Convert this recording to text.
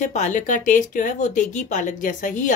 पालक का टेस्ट जो है वो देगी पालक जैसा ही।